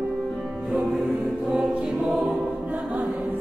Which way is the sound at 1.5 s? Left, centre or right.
Centre.